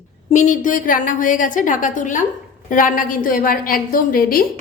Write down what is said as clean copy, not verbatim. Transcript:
Minute দুয়েক রান্না হয়ে গেছে, ঢাকা তুললাম। রান্না কিন্তু এবার একদম রেডি।